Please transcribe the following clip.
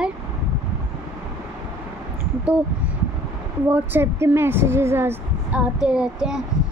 तो व्हाट्सएप के मैसेजेस आते रहते हैं।